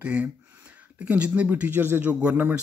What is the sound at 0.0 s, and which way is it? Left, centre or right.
Speech, centre.